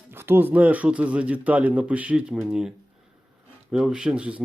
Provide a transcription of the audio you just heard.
Хто знає, що це за деталі, напишіть мені. Я вообще щось.